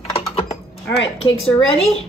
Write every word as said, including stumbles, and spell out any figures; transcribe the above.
All right, cakes are ready.